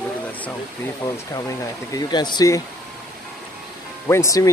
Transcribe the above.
Look at that, some people coming. I think you can see when swimming.